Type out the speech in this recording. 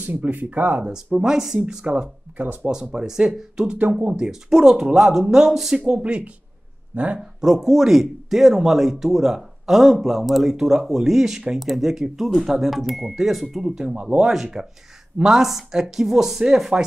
Simplificadas, por mais simples que elas possam parecer, tudo tem um contexto. Por outro lado, não se complique, né? Procure ter uma leitura ampla, uma leitura holística, entender que tudo está dentro de um contexto, tudo tem uma lógica, mas é que você faz